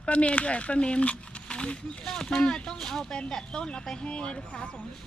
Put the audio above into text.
ป้าเมย์ด้วยป้าเมย์ ป้าต้องเอาเป็นแบบต้นเอาไปให้ลูกค้าส่ง